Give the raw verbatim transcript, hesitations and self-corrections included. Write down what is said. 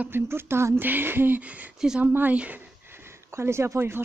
Importante, si sa mai quale sia poi.